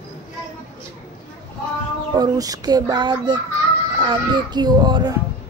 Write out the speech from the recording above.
और उसके बाद आगे की ओर।